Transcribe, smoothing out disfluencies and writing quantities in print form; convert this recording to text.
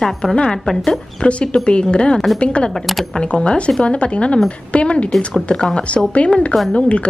Add பண்ணணும்னா add பண்ணிட்டு proceed to பேங்கிற அந்த pink colour button click பண்ணிக்கோங்க. ஸோ இப்போ வந்து பார்த்தீங்கன்னா நமக்கு பேமெண்ட் டீட்டெயில்ஸ் கொடுத்துருக்காங்க. ஸோ பேமெண்ட்டுக்கு வந்து உங்களுக்கு